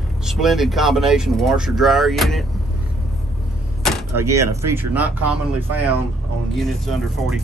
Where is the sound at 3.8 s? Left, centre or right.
Centre.